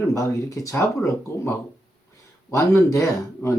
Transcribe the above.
막 이렇게 잡으려고 막 왔는데.